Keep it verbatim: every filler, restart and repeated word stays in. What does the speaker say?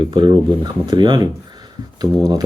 Перероблених матеріалів, тому вона.